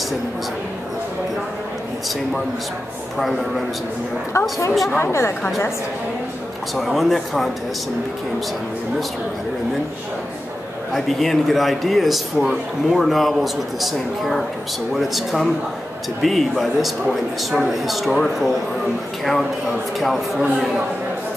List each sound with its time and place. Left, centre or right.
3.2 s a man's voice: centre
4.9 s speech: left
6.7 s a man's voice: centre
10.9 s a man's voice: centre
20.0 s a man's voice: centre